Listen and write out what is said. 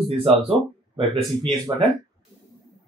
This also by pressing PS button.